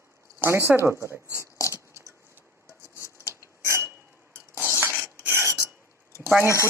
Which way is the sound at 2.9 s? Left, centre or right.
Left.